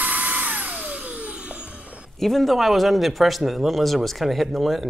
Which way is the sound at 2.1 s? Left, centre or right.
Centre.